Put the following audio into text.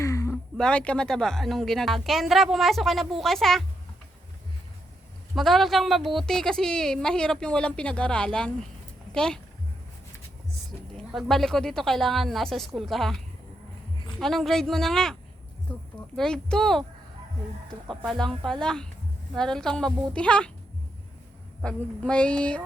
Bakit ka mataba? Anong ginagawa? Kendra, pumasok ka na bukas ha. Mag-aral kang mabuti kasi mahirap yung walang pinag-aralan. Okay? Sige. Pagbalik ko dito, kailangan nasa school ka ha. Anong grade mo na nga? 2 po. Grade 2. Grade 2 ka pa lang pala. Aral kang mabuti ha. Pag may